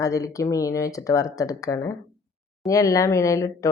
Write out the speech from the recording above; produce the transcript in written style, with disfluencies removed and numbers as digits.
അതിലേക്ക് മീൻ വെച്ചിട്ട് വറുത്തെടുക്കുകയാണ്. ഇനി എല്ലാ മീനതിലിട്ട്.